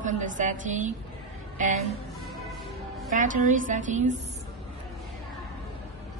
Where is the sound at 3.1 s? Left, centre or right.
Right.